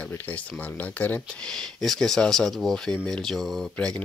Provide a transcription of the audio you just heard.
Tablet का इस्तेमाल ना करें। इसके साथ साथ वो फ़ीमेल जो प्रेगनेंट।